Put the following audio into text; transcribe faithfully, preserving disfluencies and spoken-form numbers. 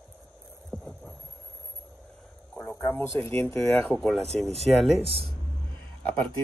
Colocamos el diente de ajo con las iniciales. A partir